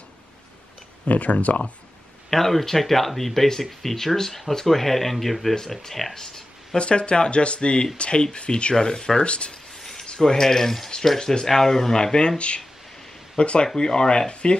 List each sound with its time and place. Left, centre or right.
1.0 s speech: left
2.3 s speech: centre
5.6 s speech: centre
6.1 s a sound: centre
6.8 s speech: left
8.7 s speech: centre
9.2 s speech: left
9.8 s a sound: centre
10.0 s a sound: left
10.3 s speech: centre
11.1 s speech: left
12.0 s speech: left
12.4 s speech: left
14.3 s speech: left